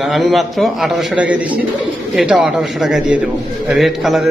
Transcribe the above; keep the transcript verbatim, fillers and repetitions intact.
আমি মাত্র আঠারোশো টাকায় দিচ্ছি, এটাও আঠারোশো টাকায় দিয়ে দেবো। রেড কালারের।